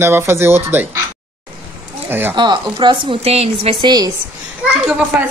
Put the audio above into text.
Nós vamos fazer outro daí. Aí, ó. Ó, o próximo tênis vai ser esse. O que que eu vou fazer?